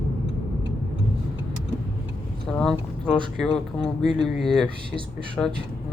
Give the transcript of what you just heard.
Зранку трошки автомобілів є, всі спішать.